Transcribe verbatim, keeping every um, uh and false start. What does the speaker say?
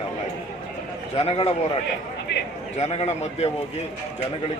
ಅಲ್ಲ ಇದು. ಜನಗಳ ಹೋರಾಟ, ಜನಗಳ ಮಧ್ಯೆ ಹೋಗಿ ಜನಗಳಿಗೆ.